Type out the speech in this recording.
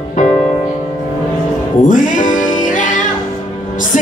Wait.